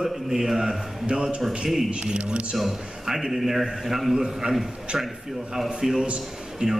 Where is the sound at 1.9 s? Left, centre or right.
Right.